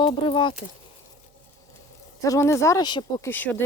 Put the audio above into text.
Обривати. Це ж вони зараз ще поки що.